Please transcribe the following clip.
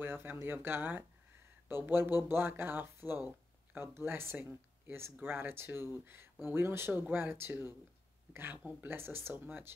Well, family of God. But what will block our flow of blessing is gratitude. When we don't show gratitude, God won't bless us so much.